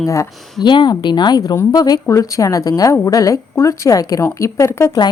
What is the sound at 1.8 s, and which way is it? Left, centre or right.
Speech, left.